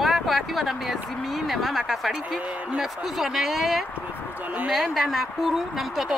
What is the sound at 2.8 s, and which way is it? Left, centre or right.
A woman's voice, centre.